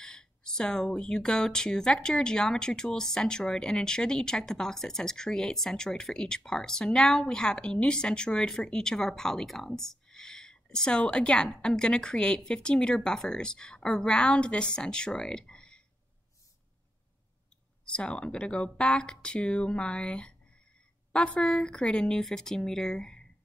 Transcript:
So you go to Vector, Geometry Tools, Centroid, and ensure that you check the box that says Create Centroid for each part. So now we have a new centroid for each of our polygons. So again, I'm going to create 50-meter buffers around this centroid. So I'm going to go back to my buffer, create a new 50-meter.